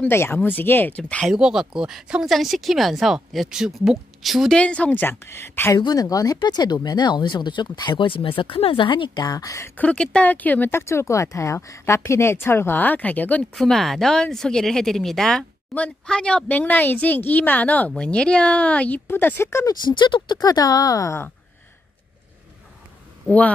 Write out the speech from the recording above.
더 야무지게 좀 달궈갖고 성장시키면서 주된 성장. 달구는 건 햇볕에 놓으면은 어느 정도 조금 달궈지면서 크면서 하니까 그렇게 딱 키우면 딱 좋을 것 같아요. 라피네 철화 가격은 9만원 소개를 해드립니다. 환엽 맥라이징 2만원. 웬일이야, 이쁘다. 색감이 진짜 독특하다. 와.